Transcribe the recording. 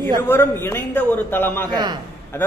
இருவரும் இணைந்த ஒரு தலமாக.